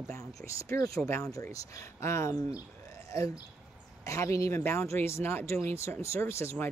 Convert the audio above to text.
Boundaries, spiritual boundaries, having even boundaries, not doing certain services when I